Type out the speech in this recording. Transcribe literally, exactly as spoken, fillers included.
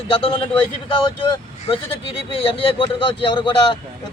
గతంలో ఉన్నటువంటి వైసీపీ కావచ్చు, ప్రస్తుత టీడీపీ ఎన్డీఏ కూటమి కావచ్చు, ఎవరు కూడా.